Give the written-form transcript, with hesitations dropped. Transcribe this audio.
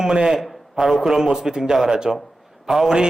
본문에 바로 그런 모습이 등장을 하죠. 바울이